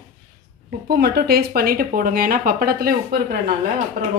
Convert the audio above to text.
உப்பு மட்டும் டேஸ்ட் பண்ணிவிட்டு போடுங்க, ஏன்னா பப்படத்துலேயே உப்பு இருக்கிறனால அப்புறம்.